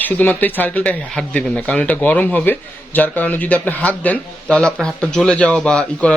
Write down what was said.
শুধুমাত্র এই সার্কেলটা হাত দেবেন না, কারণ এটা গরম হবে, যার কারণে যদি আপনি হাত দেন তাহলে আপনার হাতটা জ্বলে যাওয়া বা ই করার।